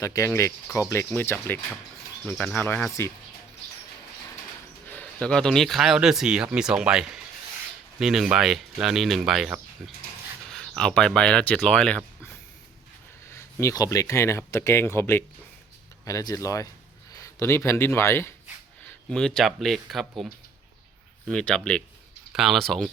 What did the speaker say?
ตะแกรงเหล็กขอบเหล็กมือจับเหล็กครับ 1,550 แล้วก็ตรงนี้คล้ายออเดอร์4ครับมี2ใบ นี่1ใบแล้วนี่1ใบครับ เอาไปใบละ700เลยครับ มีขอบเหล็กให้นะครับ ตะแกรงขอบเหล็กใบละ700ตัวนี้แผ่นดินไหว มือจับเหล็กครับผม มือจับเหล็กข้างละ2